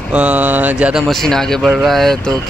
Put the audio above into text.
ज़्यादा मशीन आगे बढ़ रहा है तो।